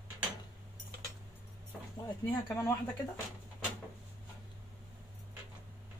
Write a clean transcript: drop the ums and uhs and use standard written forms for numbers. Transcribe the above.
واتنيها كمان واحدة كده.